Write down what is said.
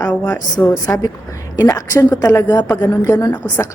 Awa. So, sabi ko, ina-action ko talaga pag ganun-ganon ako sa